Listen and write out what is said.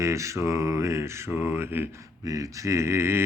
এসো এসো হে। বিছি।